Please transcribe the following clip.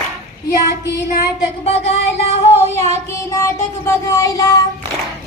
या की नाटक बघायला हो, या की नाटक बघायला.